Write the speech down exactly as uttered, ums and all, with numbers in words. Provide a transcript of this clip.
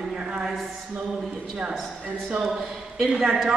And your eyes slowly adjust. And so in that dark